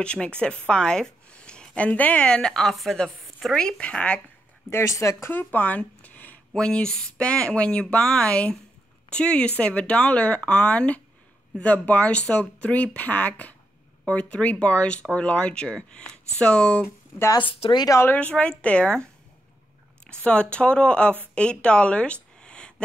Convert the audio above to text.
Which makes it 5. And then off of the 3-pack, there's a coupon. When you buy 2, you save $1 on the bar soap 3-pack or 3 bars or larger. So that's $3 right there. So a total of $8.